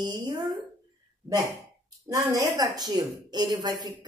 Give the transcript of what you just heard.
Bem, na negativo, ele vai ficar.